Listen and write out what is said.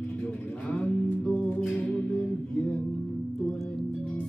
Llorando del viento en.